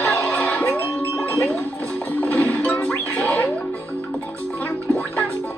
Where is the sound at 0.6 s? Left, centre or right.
Left.